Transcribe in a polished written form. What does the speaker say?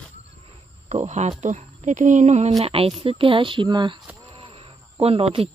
Cậu hà tôi thế tôi nông mẹ mẹ ấy sư thì hả gì mà con đó thì.